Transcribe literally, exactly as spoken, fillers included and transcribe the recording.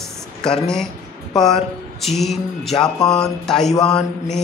करने पर चीन, जापान, ताइवान ने।